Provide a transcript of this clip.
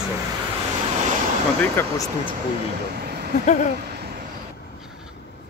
Смотри, какую штучку увидел.